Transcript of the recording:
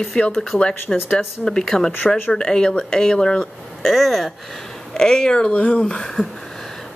Feel the collection is destined to become a treasured heirloom.